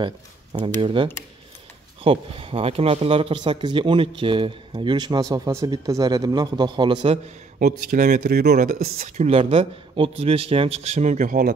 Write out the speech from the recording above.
Mana bu yerda. Xo'p, akkumulyatorlari 48 ga 12, yurish masofasi bitta zaryadi bilan xudo xolasa 30 kilometr yuraveradi. Issiq kunlarda 35 ga ham chiqishi mumkin holat.